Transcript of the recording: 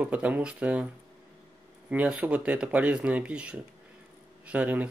Потому что не особо-то это полезная пища. Жареный.